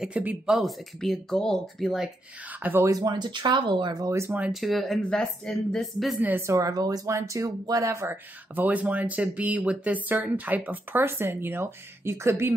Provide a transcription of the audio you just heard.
It could be both. It could be a goal. It could be like, I've always wanted to travel, or I've always wanted to invest in this business, or I've always wanted to whatever. I've always wanted to be with this certain type of person. You know, you could be